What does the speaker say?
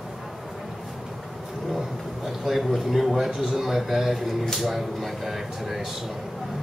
I played with new wedges in my bag and a new driver in my bag today, so.